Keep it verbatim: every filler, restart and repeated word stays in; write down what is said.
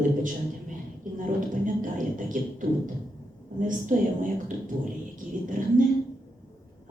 Печатями, і народ пам'ятає, так і тут. Ми встоїмо, як тополі, які вітер гне.